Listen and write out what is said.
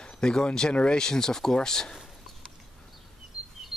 They go in generations, of course.